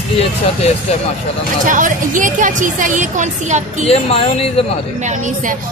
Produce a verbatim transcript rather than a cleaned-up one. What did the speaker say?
ये अच्छा टेस्ट है माशाल्लाह। अच्छा, और ये क्या चीज़ है? ये कौन सी आपकी? ये मायोनीज हमारी। मेयोनीज है।